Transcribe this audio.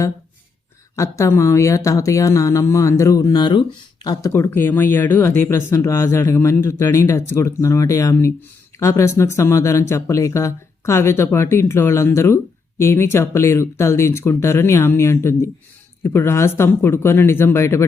అత్త, మావయ్య, తాతయ్య, నానమ్మ అందరూ ఉన్నారు. అత్త కొడుకు ఏమయ్యాడు? అదే ప్రశ్న రాజు అడగమని రుద్రాణిని రెచ్చగొడుతుంది అనమాట యామిని. ఆ ప్రశ్నకు సమాధానం చెప్పలేక కావ్యతో పాటు ఇంట్లో వాళ్ళందరూ ఏమీ చెప్పలేరు, తలదించుకుంటారని యామిని అంటుంది. ఇప్పుడు రాజు తమ కొడుకు అన్న నిజం బయట.